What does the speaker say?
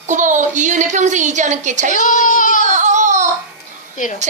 고마워. 이은혜 평생 잊지 않을게. 자유. 때려.